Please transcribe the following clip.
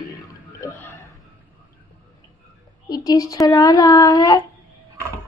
इतिश चला रहा है।